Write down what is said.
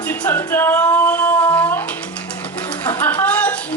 집 찾자.